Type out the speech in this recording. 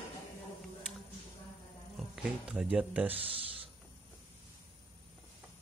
Oke, itu aja tes.